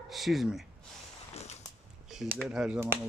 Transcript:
Siz mi? Sizler her zaman.